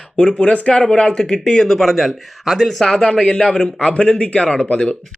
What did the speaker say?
ഒരു പുരസ്കാരം ഒരാൾക്ക് കിട്ടി എന്ന് പറഞ്ഞാൽ അതിൽ സാധാരണ എല്ലാവരും അഭിനന്ദിക്കാറാണ് പതിവ്.